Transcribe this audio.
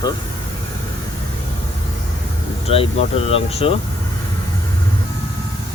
Drive মোটরের অংশ।